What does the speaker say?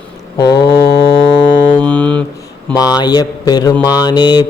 ஓம் மாயப் பெருமானே.